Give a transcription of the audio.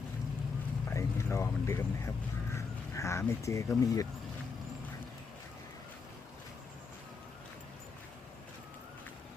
ไปไม่รอเหมือนเดิมนะครับ หาไม่เจอก็ไม่หยุด